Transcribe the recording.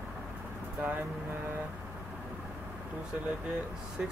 Time 2 से लेके 6।